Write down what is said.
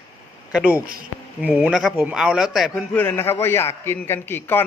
กระดูกหมูนะครับผมเอาแล้วแต่เพื่อนๆเลยนะครับ ว่าอยากกินกันกี่ก้อน